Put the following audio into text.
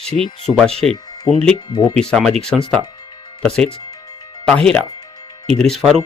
श्री सुभाष शेठ पुंडलिक भोपी सामाजिक संस्था, तसेच ताहेरा इद्रिस फारूक.